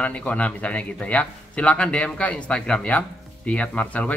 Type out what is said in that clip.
nih kok, nah misalnya gitu ya. Silakan DM ke Instagram ya, di @marcelw.